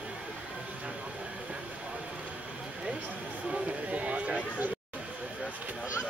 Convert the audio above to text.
Echt?